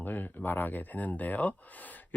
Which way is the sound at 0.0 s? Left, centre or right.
Left.